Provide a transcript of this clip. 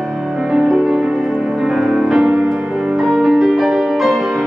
(no speech)